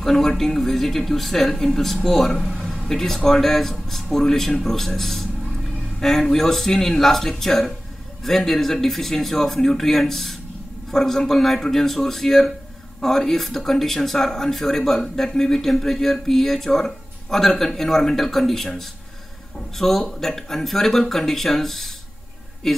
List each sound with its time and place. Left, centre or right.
0.0 s speech: centre